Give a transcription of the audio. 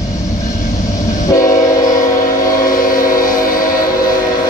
(no speech)